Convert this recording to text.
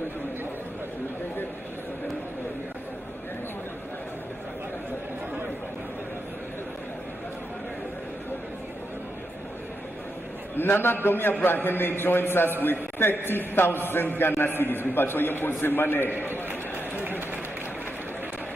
Nana Domi Abrahimi joins us with 30,000 Ghana cedis.